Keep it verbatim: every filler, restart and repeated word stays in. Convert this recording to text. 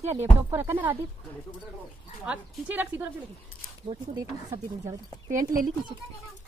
Laptop को रखा ना रादीप, आप पीछे रख, सीधा रख, लेकिन रोटी को देख लो, सब्जी भूल जाओ। पेंट ले ली पीछे।